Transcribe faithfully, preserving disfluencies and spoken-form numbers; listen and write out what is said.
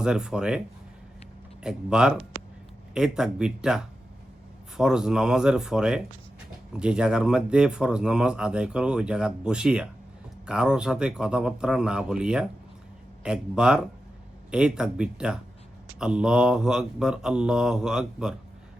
পরে একবার এই তাকবীরটা ফরজ নামাজের পরে যে জায়গার মধ্যে ফরজ নামাজ আদায় করো ওই জায়গাত বসিয়া কারোর সাথে কথাবার্তা না বলিয়া একবার এই তাকবীরটা আল্লাহু আকবার, আল্লাহু আকবার।